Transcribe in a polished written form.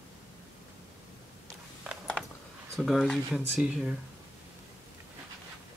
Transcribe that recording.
So guys, you can see here.